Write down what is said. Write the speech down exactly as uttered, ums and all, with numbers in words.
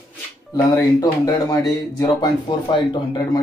ಇಲ್ಲಾಂದ್ರೆ into hundred ಮಾಡಿ zero point four five into hundred ಮಾಡಿ.